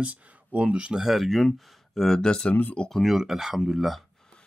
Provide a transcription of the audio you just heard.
Onun dışında her gün derslerimiz okunuyor elhamdülillah.